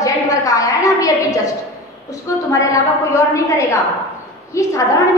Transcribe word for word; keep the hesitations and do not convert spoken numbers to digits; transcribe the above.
Urgent work आया है ना अभी अभी जस्ट, उसको तुम्हारे अलावा कोई और नहीं करेगा। ये साधारण।